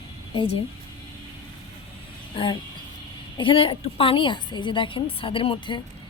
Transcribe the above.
এই যে, আর এখানে একটু পানি আছে, এই যে দেখেন ছাদের মধ্যে।